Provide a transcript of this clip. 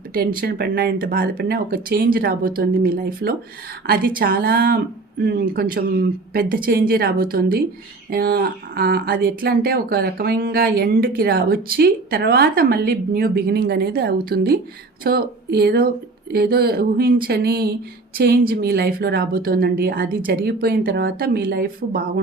Tension పడినా, ఎంత బాధపడినా ఒక చేంజ్ రాబోతుంది మీ లైఫ్లో. అది చాలా కొంచెం పెద్ద చేంజే రాబోతుంది. అది ఎట్లా అంటే ఒక రకంగా ఎండ్కి వచ్చి తర్వాత మళ్ళీ న్యూ బిగినింగ్ అనేది అవుతుంది. సో ఏదో ఏదో ఊహించని చేంజ్ మీ లైఫ్లో రాబోతుందండి. అది జరిగిపోయిన తర్వాత మీ లైఫ్ బాగుంటుంది.